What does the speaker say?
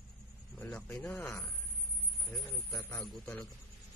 Malaki na. Ayun, nagtatago talaga.